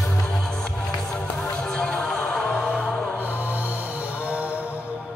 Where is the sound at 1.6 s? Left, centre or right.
Centre.